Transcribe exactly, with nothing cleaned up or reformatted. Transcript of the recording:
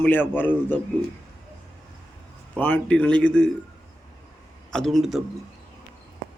ஆம்பளையாக பிறகுறது தப்பு. பாட்டி நினைக்குது அது உண்டு தப்பு.